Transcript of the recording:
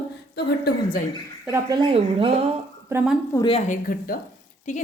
तो घट्ट होऊन जाईल. तर आपल्याला एवढं प्रमाण पुरे आहे घट्ट, ठीक आहे.